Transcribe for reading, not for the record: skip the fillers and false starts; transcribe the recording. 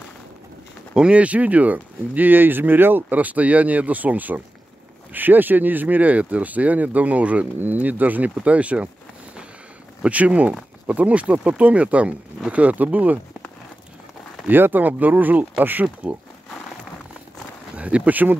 У меня есть видео, где я измерял расстояние до Солнца. Сейчас я не измеряю это расстояние, давно уже, даже не пытаюсь. Почему? Потому что потом я там, когда это было, я там обнаружил ошибку. И почему